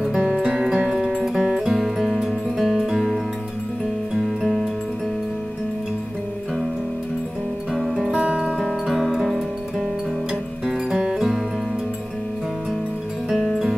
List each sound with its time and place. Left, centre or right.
0.2 s music: centre
4.1 s music: centre
7.7 s music: centre
8.2 s music: right
8.8 s music: centre
10.9 s music: centre